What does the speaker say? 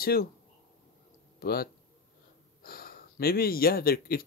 Too. But maybe, yeah, it.